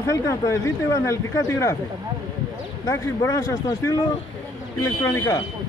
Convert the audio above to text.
Θέλετε να το δείτε αναλυτικά τι γράφει. Εντάξει, μπορώ να σας τον στείλω ηλεκτρονικά.